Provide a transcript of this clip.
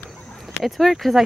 It's weird because I